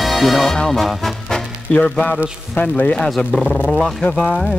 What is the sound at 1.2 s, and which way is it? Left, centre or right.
Music, centre.